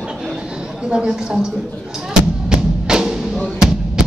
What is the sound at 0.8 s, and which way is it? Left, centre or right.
Speech, centre.